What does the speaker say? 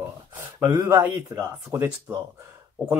まあ、ウーバーイーツがそこでちょっと行